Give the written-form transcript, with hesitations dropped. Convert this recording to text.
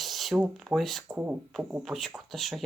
Всю польську покупочку, те, що я.